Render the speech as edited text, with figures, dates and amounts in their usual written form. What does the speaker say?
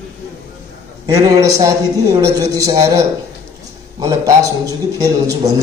मेरो एउटा साथी थियो, एउटा ज्योतिष आएर मलाई पास हुन्छु कि फेल हुन्छु भन्ने।